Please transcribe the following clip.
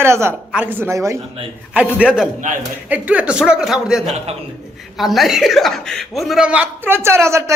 4000, আর কিছু নাই ভাই? আর নাই। আর একটু দিয়ে দেন। নাই ভাই। একটু একটা ছোট করে থাপড় দিয়ে দেন। না, খাবো না। আর নাই বন্ধুরা, মাত্র 4000 টাকা।